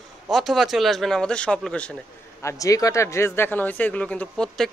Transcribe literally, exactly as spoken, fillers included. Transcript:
অথবা চলে আসবেন আমাদের শপ লোকেশনে। আর যে কয়টা ড্রেস দেখানো হয়েছে এগুলো কিন্তু প্রত্যেক।